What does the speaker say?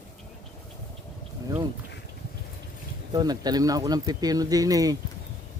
Ayun. Ito, nagtanim na ako ng pipino din eh.